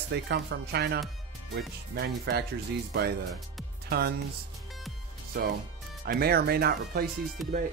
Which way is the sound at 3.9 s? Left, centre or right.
Right.